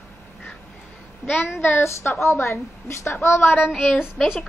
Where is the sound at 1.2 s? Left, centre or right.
Left.